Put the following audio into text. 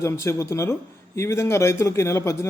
జమ చేయబోతున్నారు. ఈ విధంగా రైతులకు ఈ నెల 18.